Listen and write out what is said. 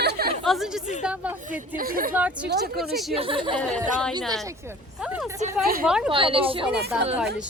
Az önce sizden bahsettim. Kızlar Türkçe konuşuyordu. Evet, aynen. Biz de çekiyoruz. Aa, süper. Var mı kanal falan? Ben paylaşıyorum.